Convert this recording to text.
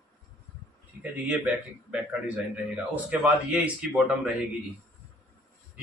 ठीक है जी, ये बैक का डिजाइन रहेगा। उसके बाद ये इसकी बॉटम रहेगी जी।